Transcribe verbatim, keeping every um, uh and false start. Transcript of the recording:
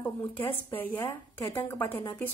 Pemuda sebaya datang kepada Nabi.